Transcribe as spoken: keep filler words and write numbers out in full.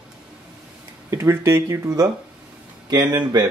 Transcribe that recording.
It will take you to the Canon web.